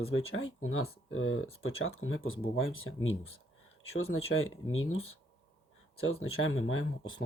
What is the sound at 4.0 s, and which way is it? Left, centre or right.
Speech, left.